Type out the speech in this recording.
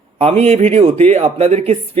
আমি এই ভিডিওতে আপনাদেরকে।